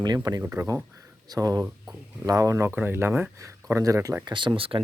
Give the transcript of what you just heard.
பண்ணி கொடுத்துருக்கோம். ஸோ லாபம் நோக்கம் இல்லாமல் குறைஞ்ச ரேட்டில் கஸ்டமர்ஸ்.